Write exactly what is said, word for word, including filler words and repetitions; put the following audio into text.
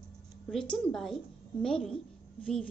Written by Mary V.